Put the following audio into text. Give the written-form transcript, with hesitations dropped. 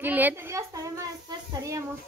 Primeramente Dios, tal vez más después estaríamos.